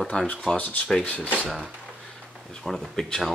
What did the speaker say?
Of times closet space is one of the big challenges.